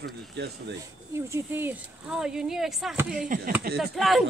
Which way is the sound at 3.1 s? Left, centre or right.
Right.